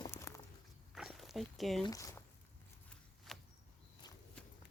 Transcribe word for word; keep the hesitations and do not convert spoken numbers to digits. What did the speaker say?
ไปแกง